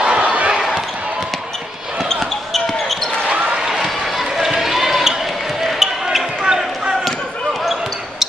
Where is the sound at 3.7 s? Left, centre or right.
Centre.